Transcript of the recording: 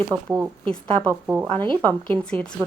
పప్పు, పిస్తా పప్పు, అలాగే పంప్కిన్ సీడ్స్.